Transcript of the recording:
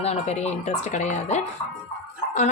அவனுக்கு பெரிய இன்ட்ரெஸ்ட் கிடையாது. ஆனால்.